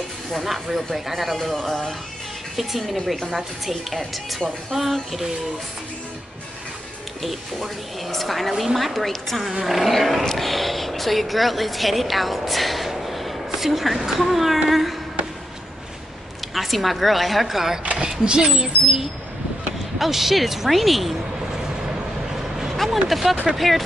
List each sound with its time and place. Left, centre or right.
0.3 s speech: centre
4.7 s speech: centre
7.2 s speech: centre
9.5 s speech: centre
16.5 s speech: centre
17.9 s speech: centre
20.0 s speech: centre
22.7 s speech: centre